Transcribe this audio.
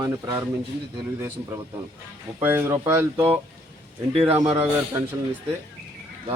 ప్రారంభించింది తెలుగుదేశం ప్రభుత్వం. 35 రూపాయలతో ఎన్టీ రామారావు గారు పెన్షన్ ఇస్తే.